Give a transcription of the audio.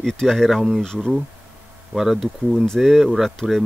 Ituye aheraho mu ijuru, waradukunze uraturema.